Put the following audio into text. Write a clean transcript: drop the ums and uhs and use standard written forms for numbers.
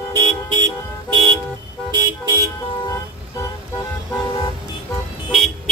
(no speech)